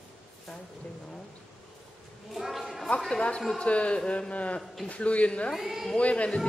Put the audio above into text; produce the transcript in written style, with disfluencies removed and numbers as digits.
Kijk, tegen de hand. Achterwaarts moet vloeiender, mooier in de